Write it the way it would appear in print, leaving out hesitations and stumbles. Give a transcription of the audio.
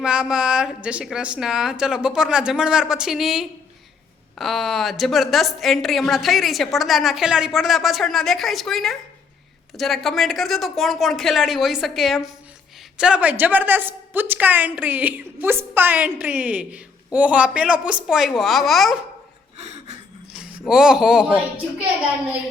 મામર, જય શ્રી કૃષ્ણ. ચલો, બપોરના જમણવાર પછીની જબરદસ્ત એન્ટ્રી હમણાં થઈ રહી છે. પડદાના ખેલાડી પડદા પાછળના દેખાય છે કોઈને? તો જરા કમેન્ટ કરજો તો કોણ કોણ ખેલાડી હોઈ શકે એમ. ચલો ભાઈ, જબરદસ્ત પુચકા એન્ટ્રી, પુષ્પા એન્ટ્રી. ઓહો, આ પેલો પુષ્પો આવ્યો. આવ આવ. ઓહો હો. ઝુકેગા નહીં.